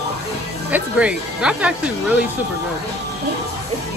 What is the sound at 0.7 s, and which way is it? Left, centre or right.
Speech, centre.